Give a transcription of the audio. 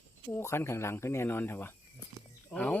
โอ้คันข้างหลังคือแน่นอนแท้วะ เอา